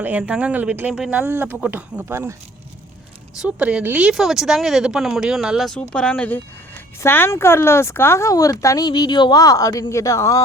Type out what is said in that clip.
என் தங்கங்கள் வீட்லேயும் போய் நல்லா பூக்கட்டும். இங்கே பாருங்கள், சூப்பர். லீஃபை வச்சு தாங்க இதை இது பண்ண முடியும். நல்லா சூப்பரான இது. சான் கார்லோஸ்க்காக ஒரு தனி வீடியோவா அப்படின்னு கேட்டால்.